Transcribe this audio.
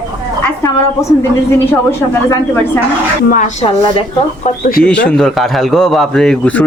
আজকে আমার অপছন্দের জিনিস অবশ্যই আপনারা জানতে পারছেন। মাশাআল্লাহ, দেখো কত কি সুন্দর কাঁঠাল গো, বাপরে।